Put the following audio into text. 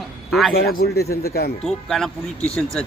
आहे. तोफखाना पोलीस स्टेशनचं काम आहे. तोफखाना पोलीस स्टेशनचं.